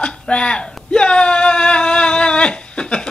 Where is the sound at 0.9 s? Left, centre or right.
Centre.